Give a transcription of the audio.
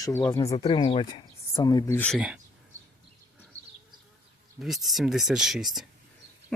Щоб вас не затримувати, найбільший 276.